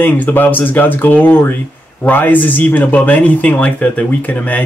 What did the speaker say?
Things. The Bible says God's glory rises even above anything like that that we can imagine.